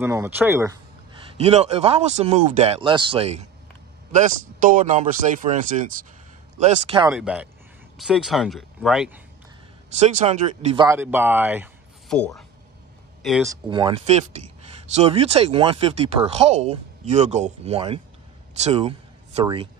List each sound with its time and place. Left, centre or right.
0.0 s speech: centre
1.3 s speech: right
7.1 s speech: centre
9.9 s speech: right; by 13.5 s centre
13.7 s speech: centre